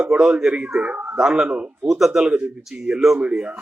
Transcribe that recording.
గొడవలు జరిగితే దానిలను భూతద్దాలుగా చూపించి ఎల్లో మీడియా.